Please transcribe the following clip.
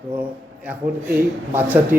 তো এখন এই বাচ্চাটি।